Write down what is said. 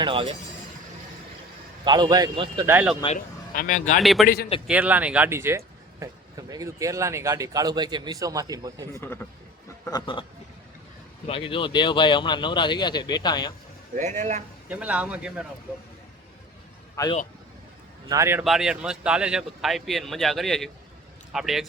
3 વાગે. કાળુભાઈ એક મસ્ત ડાયલોગ માર્યો. અમે ગાડી પડી છે ને તો કેરલાની ગાડી છે. તો મેં કીધું કેરલાની ગાડી, કાળુભાઈ કે મીશોમાંથી મગાવી. બાકી જો દેવભાઈ હમણાં નવરા થઈ ગયા છે, બેઠા અહીંયા. કેમેરા આમાં કેમેરા. આયો નારિયેળ બારિયેળ મસ્ત હાલે છે, ખાઈ પીએ ને મજા કરીએ છીએ આપણે.